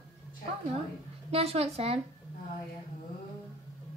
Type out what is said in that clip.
Oh no. No, she wants them. Oh yeah. Oh.